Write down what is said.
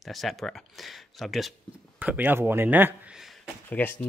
They're separate. So I've just put the other one in there. So I guess